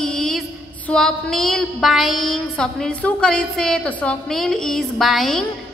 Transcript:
Is Swapnil buying? Swapnil શું ખરીદશે? તો Swapnil is buying.